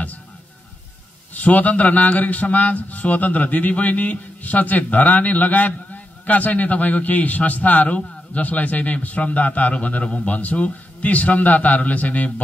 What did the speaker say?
स्वतन्त्र नागरिक समाज, स्वतन्त्र दिदीबहिनी, सचेत धरानी लगायतका चाहिँ नि तपाईँको केही संस्थाहरू जसलाई चाहिँ नि श्रमदाताहरू भनेर म भन्छु, ती श्रमदाताहरूले चाहिँ नि।